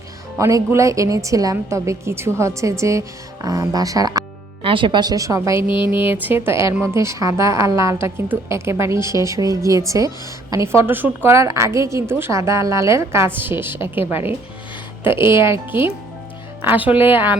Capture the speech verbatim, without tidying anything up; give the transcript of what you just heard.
অনেকগুলাই এনেছিলাম, তবে কিছু হচ্ছে যে বাসার আশেপাশে সবাই নিয়ে নিয়েছে। তো এর মধ্যে সাদা আর লালটা কিন্তু একেবারেই শেষ হয়ে গিয়েছে, মানে ফটোশ্যুট করার আগে কিন্তু সাদা আর লালের কাজ শেষ একেবারে। তো এই আর কি। আসলে।